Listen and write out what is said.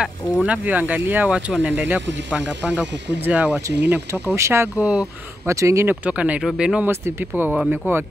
Unavyoangalia watu wanaendelea kujipangapanga kukuja, watu wengine kutoka ushago, watu wengine kutoka Nairobi. I know most people wamekuwa.